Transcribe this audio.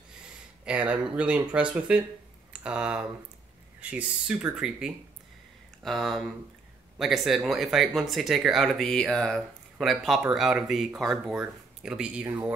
And I'm really impressed with it. She's super creepy. Like I said, once I take her out of the, when I pop her out of the cardboard, it'll be even more.